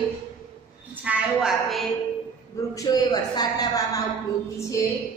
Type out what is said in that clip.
છાંયો આપે. વૃક્ષો એ વરસાદ લાવવામાં ઉપયોગી છે.